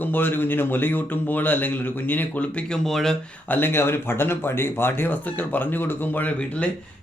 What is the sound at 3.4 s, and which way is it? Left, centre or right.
Speech, left.